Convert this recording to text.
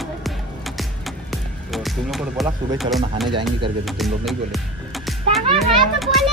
तो तुम लोग को तो बोला सुबह चलो नहाने जाएंगे करके, तो तुम लोग नहीं बोले।